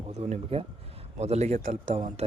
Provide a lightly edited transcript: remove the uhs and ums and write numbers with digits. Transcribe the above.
ನಿಮಗೆ ಮೊದಲಿಗೆ ತಲುಪ್ತಾವಂತ.